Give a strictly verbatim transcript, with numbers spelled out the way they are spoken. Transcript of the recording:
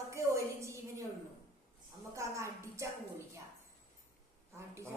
നമുക്ക് ഒരു ജീവനേ ഉള്ളൂ. നമുക്ക് അങ്ങ് അടിച്ചങ്ങ് പൊളിക്കാം. അടിച്ച.